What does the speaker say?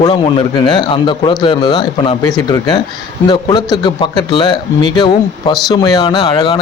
குளம் ஒன்று இருக்குங்க. அந்த குளத்துல இருந்து தான் இப்போ நான் பேசிகிட்டு இருக்கேன். இந்த குளத்துக்கு பக்கத்தில் மிகவும் பசுமையான அழகான